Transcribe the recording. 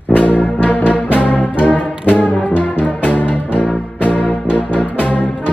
(no speech)